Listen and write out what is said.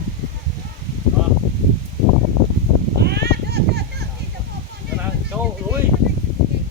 โจ้ลุย